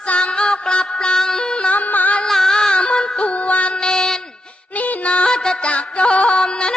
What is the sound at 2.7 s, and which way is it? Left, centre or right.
Music, left.